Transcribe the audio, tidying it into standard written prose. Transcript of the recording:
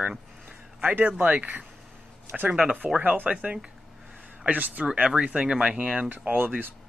I did like, I took him down to 4 health, I think. I just threw everything in my hand, all of these.